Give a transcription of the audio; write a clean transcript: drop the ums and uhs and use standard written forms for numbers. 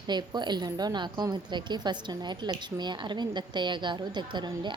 రేపో ఎల్లుండో నాకు మిత్రకి ఫస్ట్ నైట్. లక్ష్మి, అరవింద్ అత్తయ్యగారు దగ్గరుండి.